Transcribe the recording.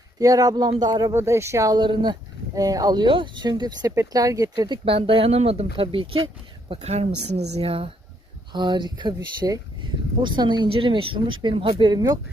Diğer ablam da arabada eşyalarını alıyor. Çünkü sepetler getirdik. Ben dayanamadım tabii ki. Bakar mısınız ya? Harika bir şey. Bursa'nın inciri meşhurmuş. Benim haberim yok.